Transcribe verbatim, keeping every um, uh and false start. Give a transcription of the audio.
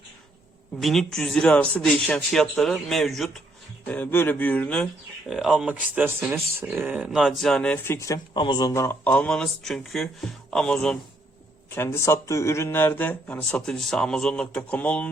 bin üç yüz lira arası değişen fiyatları mevcut. E, böyle bir ürünü e, almak isterseniz e, nacizane fikrim Amazon'dan almanız. Çünkü Amazon kendi sattığı ürünlerde, yani satıcısı amazon nokta com.